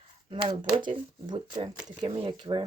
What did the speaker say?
На роботі будьте такими, як ви.